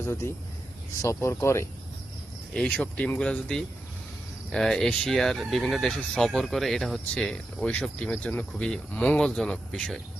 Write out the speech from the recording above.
যদি সফর করে, এইসব টিমগুলো যদি এশিয়ার বিভিন্ন দেশে সফর করে, এটা হচ্ছে ওইসব টিমের জন্য খুবই মঙ্গলজনক বিষয়।